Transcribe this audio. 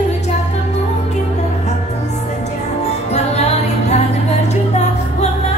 Ucapan mungkin terhapus saja, walau rintangan berjuta, walau.